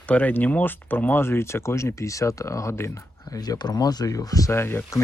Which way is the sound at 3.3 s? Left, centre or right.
Left.